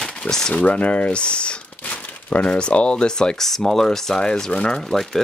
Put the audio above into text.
Just runners, runners, all this like smaller size runner like this.